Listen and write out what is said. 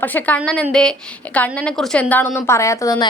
പക്ഷെ കണ്ണൻ എന്തേ, കണ്ണനെ കുറിച്ച് എന്താണൊന്നും പറയാത്തതെന്ന്.